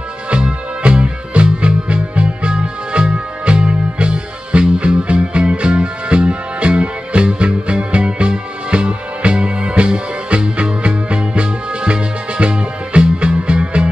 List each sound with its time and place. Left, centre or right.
0.3 s music: right